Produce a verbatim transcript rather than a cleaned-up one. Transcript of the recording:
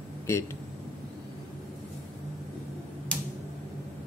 Gate.